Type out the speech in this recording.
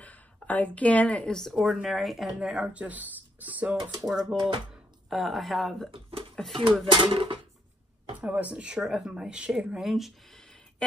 Again, it is Ordinary, and they are just so affordable. I have a few of them. I wasn't sure of my shade range.